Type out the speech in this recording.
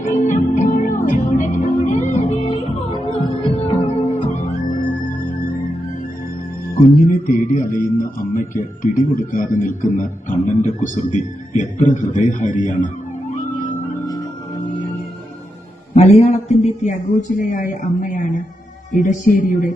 കുഞ്ഞിനെ തേടി അലയുന്ന അമ്മയ്ക്ക് പിടികൊടുക്കാതെ നിൽക്കുന്ന കണ്ണന്റെ കുസൃതി എത്ര ഹൃദയഹാരിയാണ്. മലയാളത്തിന്റെ ത്യാഗോജ്വലയായ അമ്മയാണ് ഇടശ്ശേരിയുടെ.